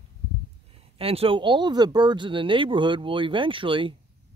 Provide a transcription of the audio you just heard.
And so all of the birds in the neighborhood will eventually